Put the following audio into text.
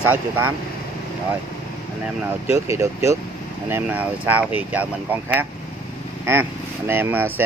6,8 triệu. Rồi anh em nào trước thì được trước, anh em nào sau thì chờ mình con khác ha. Anh em xem.